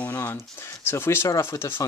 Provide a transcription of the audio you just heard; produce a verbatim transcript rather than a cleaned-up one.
On. So if we start off with the function